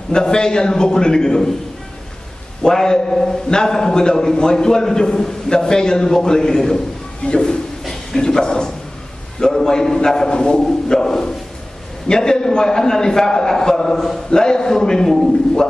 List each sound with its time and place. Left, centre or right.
0.1 s a man's voice: centre
2.6 s a man's voice: centre
7.8 s a sound: centre
8.2 s a man's voice: centre
14.3 s a man's voice: centre